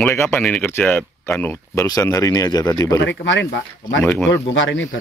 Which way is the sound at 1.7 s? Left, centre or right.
Left.